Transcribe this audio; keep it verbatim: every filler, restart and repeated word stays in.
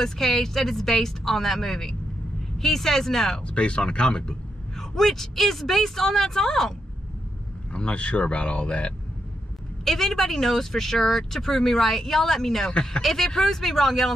Cage that it's based on that movie. He says no. It's based on a comic book. Which is based on that song. I'm not sure about all that. If anybody knows for sure to prove me right, y'all let me know. If it proves me wrong, y'all don't.